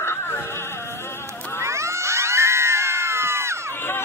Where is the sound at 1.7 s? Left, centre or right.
Right.